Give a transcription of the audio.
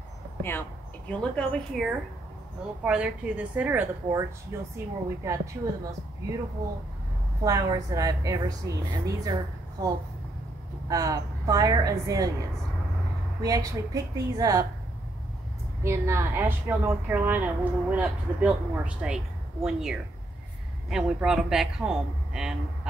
Now, if you look over here, a little farther to the center of the porch, you'll see where we've got two of the most beautiful flowers that I've ever seen, and these are called fire azaleas. We actually picked these up in Asheville, North Carolina, when we went up to the Biltmore Estate one year, and we brought them back home, and